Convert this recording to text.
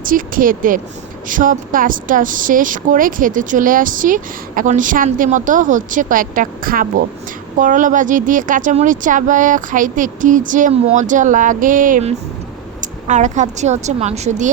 খেতে। সব কাজটা শেষ করে খেতে চলে আসছি। এখন শান্তি মতো হচ্ছে কয়েকটা খাবো। করলা ভাজি দিয়ে কাঁচামরিচ চাবায়া খাইতে কী যে মজা লাগে। আর খাচ্ছি হচ্ছে মাংস দিয়ে।